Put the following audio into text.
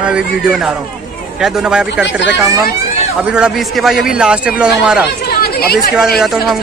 मैं अभी वीडियो बना रहा हूँ। क्या दोनों भाई अभी करते रहते काम वाम। अभी थोड़ा अभी इसके बाद ये भी लास्ट है ब्लॉग हमारा। अभी इसके बाद हो जाता हूँ हम।